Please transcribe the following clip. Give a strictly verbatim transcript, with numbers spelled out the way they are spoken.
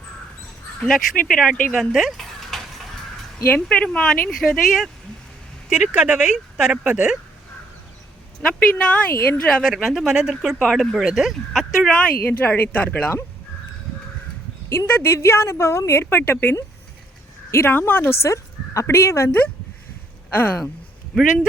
லக்ஷ்மி பிராட்டி வந்து எம்பெருமானின் ஹிருதய திருக்கதவை திறப்பது. நப்பின்னாய் என்று அவர் வந்து மனதிற்குள் பாடும் பொழுது அத்துழாய் என்று அழைத்தார்களாம். இந்த திவ்யானுபவம் ஏற்பட்ட பின் இராமானுசர் அப்படியே வந்து விழுந்து.